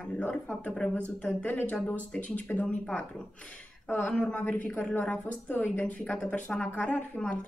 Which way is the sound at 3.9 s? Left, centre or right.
Left.